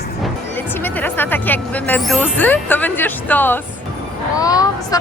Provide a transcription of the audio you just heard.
Lecimy teraz na takie jakby meduzy. To będzie sztos. O, wystarczy.